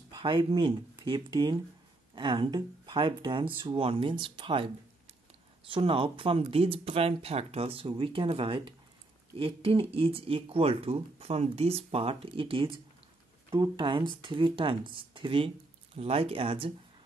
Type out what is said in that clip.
5 mean 15 and 5 times 1 means 5. So now from these prime factors we can write 18 is equal to, from this part it is 2 times 3 times 3, like as.